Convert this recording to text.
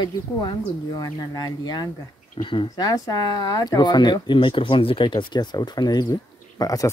Wajukuu wangu ndio wanalalianga. Sasa hata Hebu fanya hii microphone zika itasikia sauti, fanya hivi. Acha.